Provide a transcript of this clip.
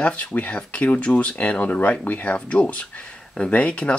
Left we have kilojoules and on the right we have joules. They cannot